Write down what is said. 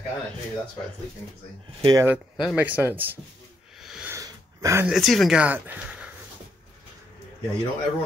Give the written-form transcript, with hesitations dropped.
On it. Maybe that's why it's leaking. Yeah, that makes sense. Man, it's even got... Yeah, you don't ever want.